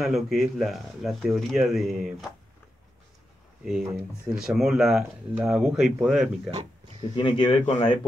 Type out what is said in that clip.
A lo que es la teoría de, se le llamó la aguja hipodérmica, que tiene que ver con la época.